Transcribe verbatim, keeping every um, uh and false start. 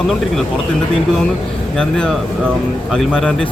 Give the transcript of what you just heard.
വന്നുകൊണ്ടിരിക്കുന്നത് പുറത്ത്. ഇന്നത്തെ എനിക്ക് തോന്നുന്നു, ഞാൻ അഖിൽമാരാറിന്റെ.